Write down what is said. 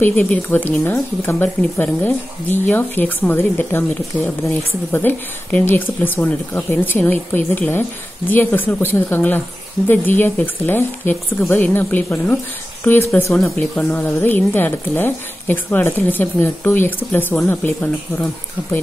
இப்போ இது எப்படி இருக்குது பார்த்தீங்கன்னா, இது கம்பேர் பண்ணி பாருங்கள். G of X மாதிரி இந்த டேர்ம் இருக்குது. அப்படி தான் எக்ஸுக்கு பதில் 2x plus 1 இருக்குது. அப்போ என்ன செய்யணும்? இப்போ இதுக்குள்ள G of X question இருக்காங்களா, இந்த ஜி ஆஃப் எக்ஸில் எக்ஸுக்கு பதில் என்ன அப்ளை பண்ணணும்? 2x plus 1 apply பண்ணணும். அதாவது இந்த இடத்துல எக்ஸ் இடத்துல என்ன செய்யணும்? 2x plus 1 apply பண்ண போகிறோம். அப்போ.